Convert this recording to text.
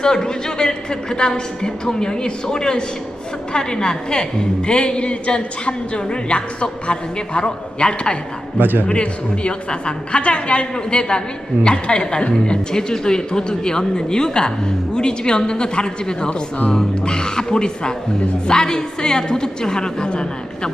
그래서 루즈벨트 그 당시 대통령이 소련 스탈린한테 대일전 참전을 약속받은 게 바로 얄타 회담. 맞아요. 그래서 우리 역사상 가장 얇은 회담이 얄타 회담이에요. 제주도에 도둑이 없는 이유가 우리 집에 없는 건 다른 집에도 없어. 다 보리쌀. 쌀이 있어야 도둑질 하러 가잖아요. 그러니까.